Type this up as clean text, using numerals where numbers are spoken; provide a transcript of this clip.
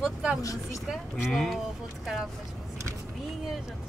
Vou tocar música, vou tocar algumas músicas minhas, outras.